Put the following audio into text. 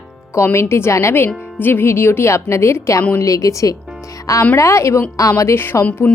কমেন্টে জানাবেন যে ভিডিওটি আপনাদের কেমন লেগেছে। আমরা এবং আমাদের সম্পূর্ণ।